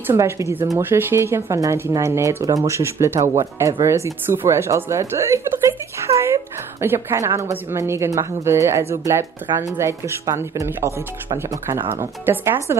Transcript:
Zum Beispiel diese Muschelschälchen von 99 Nails oder Muschelsplitter, whatever. Sieht zu fresh aus, Leute. Ich bin richtig hyped. Und ich habe keine Ahnung, was ich mit meinen Nägeln machen will. Also bleibt dran, seid gespannt. Ich bin nämlich auch richtig gespannt. Ich habe noch keine Ahnung. Das Erste,